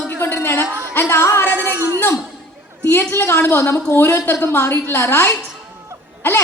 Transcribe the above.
നോക്കിക്കൊണ്ടിരുന്നതാണ്. And ആ ആരാധന ഇന്നും തിയേറ്ററിൽ കാണുമ്പോൾ നമുക്ക് ഓരോരുത്തർക്കും മാറിയിട്ടില്ല, റൈറ്റ് അല്ലേ?